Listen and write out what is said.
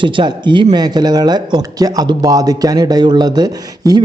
ഈ മേഖലകളെ ഒക്കെ അത് ബാധിക്കാനിടയുള്ളത്. ഈ.